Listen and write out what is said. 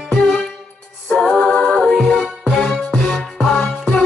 Do so you can.